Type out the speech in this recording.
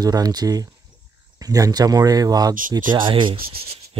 मजुरांची, ज्यांच्यामुळे वाघ इथे आहे.